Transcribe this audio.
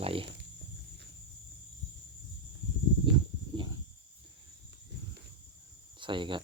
ไหล เนี่ย ใส่กะ